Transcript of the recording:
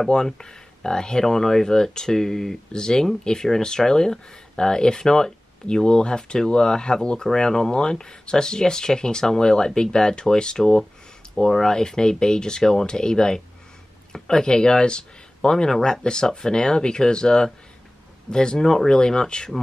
One, head on over to Zing if you're in Australia. If not, you will have to have a look around online. So I suggest checking somewhere like Big Bad Toy Store, or if need be, just go onto eBay. Okay guys, well, I'm going to wrap this up for now because there's not really much